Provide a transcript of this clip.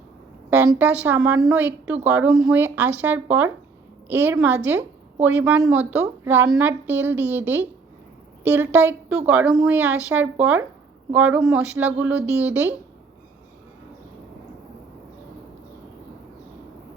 প্যানটা সামান্য একটু গরম হয়ে আসার পর এর মাঝে পরিমাণ মতো রান্নার তেল দিয়ে দেই। তেলটা একটু গরম হয়ে আসার পর গরম মশলাগুলো দিয়ে দেই।